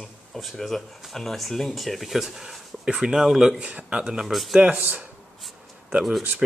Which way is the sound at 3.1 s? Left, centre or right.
Centre.